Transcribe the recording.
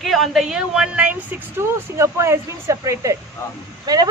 Okay, on the year 1962, Singapore has been separated. Whenever